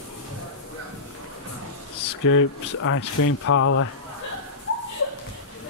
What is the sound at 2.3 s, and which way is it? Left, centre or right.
Speech, left.